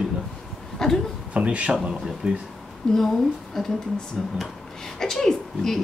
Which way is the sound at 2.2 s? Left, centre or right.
Centre.